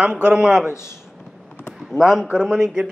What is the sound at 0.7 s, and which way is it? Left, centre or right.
Speech, left.